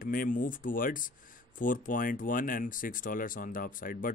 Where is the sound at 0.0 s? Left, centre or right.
Left.